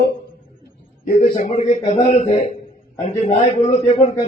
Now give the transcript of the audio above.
ते तर 100% करणारच आहे आणि जे नाही बोललो ते पण करणार.